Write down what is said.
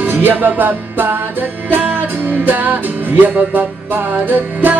呀吧吧吧哒哒哒，呀吧吧吧哒哒。